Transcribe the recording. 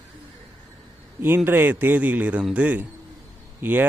இன்றைய தேதியிலிருந்து